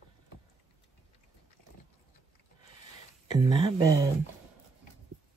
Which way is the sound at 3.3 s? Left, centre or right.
Centre.